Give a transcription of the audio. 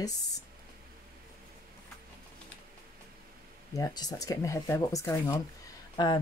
Yeah, just had to get in my head there what was going on.